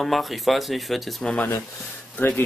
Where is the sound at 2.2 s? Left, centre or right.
Left.